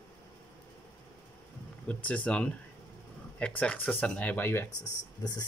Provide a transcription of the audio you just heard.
which is on x-axis and y-axis. This is